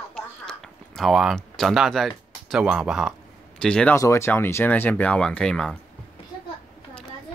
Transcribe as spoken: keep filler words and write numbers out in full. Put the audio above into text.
好不好？好啊，长大再再玩好不好？姐姐到时候会教你，现在先不要玩，可以吗？这个爸爸。